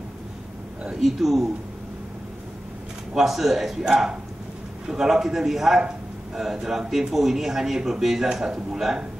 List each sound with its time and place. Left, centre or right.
1.0 s speech: centre
3.2 s speech: centre